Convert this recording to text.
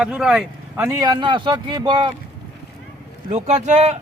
राजूर आहे आणि यांना असं की लोकांचं.